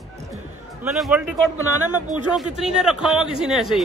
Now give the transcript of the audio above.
मैंने world record बनाना है, मैं पूछ रहा हूँ कितनी देर रखा होगा किसी ने ऐसे ही।